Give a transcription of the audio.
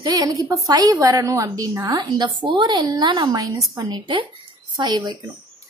எனக்கு இப்போ 5 வரணும் அப்படின்னா இந்த 4 எல்லாம் நான் மைனஸ் பண்ணிட்டு 5 வைக்கணும்.